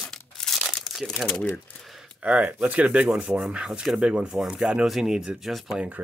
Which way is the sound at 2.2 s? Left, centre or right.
Right.